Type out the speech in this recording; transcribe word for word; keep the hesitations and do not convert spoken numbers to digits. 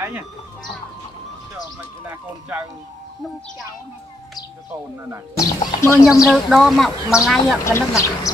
ឯងចុះមិនណាកូនចៅ នោះចៅ កូនណាណា មើលខ្ញុំលើកដមកមួយថ្ងៃប៉ុណ្ណឹង។